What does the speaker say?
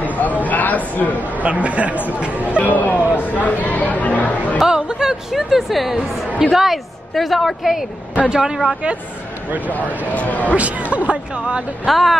A massive. A massive. Oh, look how cute this is. You guys, there's an arcade. Johnny Rockets. Oh my God.